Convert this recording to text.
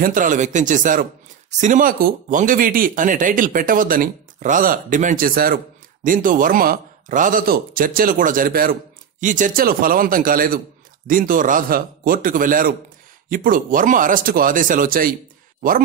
అభ్యంతరాలు వ్యక్తం చేశారు. సినిమాకు వంగవీటి అనే టైటిల్ పెట్టవద్దని రాధ డిమాండ్ చేశారు. దీంతో వర్మ రాధతో చర్చలు కూడా జరిపారు. ఈ చర్చలు ఫలవంతం కాలేదు. దీంతో రాధ కోర్టుకు వెళ్లారు. ఇప్పుడు వర్మ అరెస్టుకు ఆదేశాలు వచ్చాయి. వర్మ.